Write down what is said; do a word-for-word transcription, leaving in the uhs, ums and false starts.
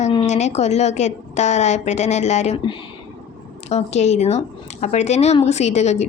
അങ്ങനെ കൊല്ലമൊക്കെ എത്താറായപ്പോഴത്തേന് എല്ലാവരും ഓക്കെ ആയിരുന്നു. അപ്പോഴത്തേന് നമുക്ക് സീറ്റൊക്കെ കിട്ടി.